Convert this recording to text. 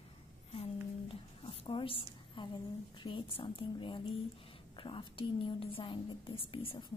And of course, I will create something really crafty new design with this piece of